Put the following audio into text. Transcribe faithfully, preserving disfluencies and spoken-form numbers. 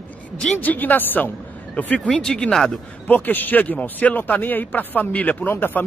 de indignação. Eu fico indignado, porque chega, irmão, se ele não tá nem aí pra família, pro nome da família,